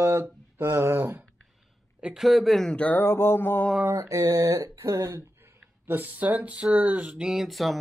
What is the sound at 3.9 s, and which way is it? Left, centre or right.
Speech, right.